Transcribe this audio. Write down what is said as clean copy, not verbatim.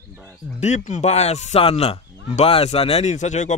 Deep mbaya sana. Mbaya sana. Yaani in such a way.